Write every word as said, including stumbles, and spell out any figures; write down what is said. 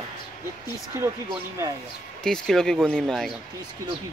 ये तीस किलो की गोनी में आएगा। तीस किलो की गोनी में आएगा। तीस किलो की।